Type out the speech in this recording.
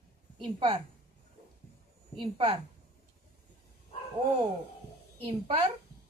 Impar. Impar. O impar.